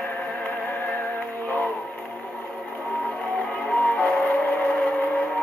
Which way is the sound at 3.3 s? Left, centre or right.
Left.